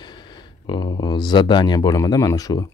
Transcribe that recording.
Задание bo'limida mana shu.